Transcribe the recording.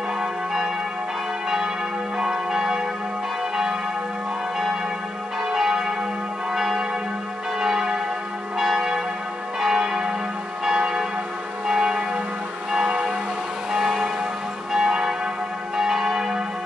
(no speech)